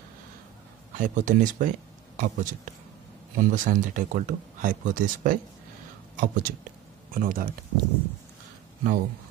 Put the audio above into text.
Hypotenuse by opposite. 1 by sin theta equal to hypotenuse by opposite. We know that. Now